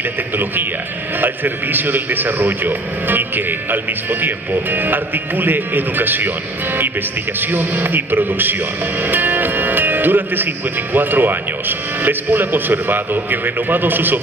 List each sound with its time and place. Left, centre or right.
1.2 s a man's voice: right